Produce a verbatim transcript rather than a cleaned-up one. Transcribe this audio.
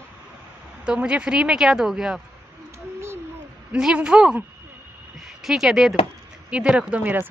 तो मुझे फ्री में क्या दोगे आप? नींबू। नींबू, ठीक है, दे दो। इधर रख दो मेरा।